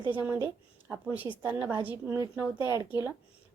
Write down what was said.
त्याच्यामध्ये. आपण शिजताना भाजी मीठ नव्हतं ॲड केलं.